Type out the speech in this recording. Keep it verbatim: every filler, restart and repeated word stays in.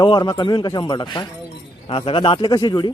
व्यवहारमा कमी होईन का शंभर टक्का? असं का? दातले कशी जोडी?